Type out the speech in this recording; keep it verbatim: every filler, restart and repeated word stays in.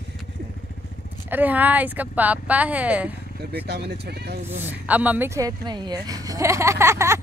अरे हाँ, इसका पापा है। तो बेटा मैंने छोटका वो है। अब मम्मी खेत में ही है।